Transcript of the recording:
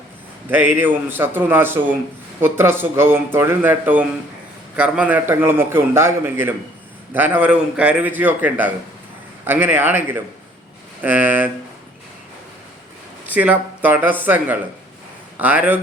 ധൈര്യവും ശത്രുനാശവും പുത്രസുഖവും തൊഴിൽ നേട്ടവും കർമ്മനേട്ടങ്ങളുമൊക്കെ ഉണ്ടാകുമെങ്കിലും ധനപരവും കാര്യവിജയമൊക്കെ ഉണ്ടാകും. അങ്ങനെയാണെങ്കിലും ചില തടസ്സങ്ങൾ, ആരോഗ്യ.